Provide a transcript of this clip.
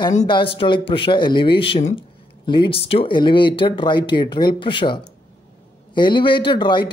End diastolic pressure elevation leads to elevated right atrial pressure. Elevated right